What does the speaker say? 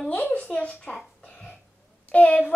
Nie jest jeszcze.